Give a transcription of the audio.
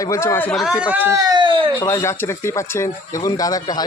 বলছে মাসিমা, দেখতেই পাচ্ছেন সবাই যাচ্ছে, দেখতেই পাচ্ছেন। দেখুন দাদা একটা হাই।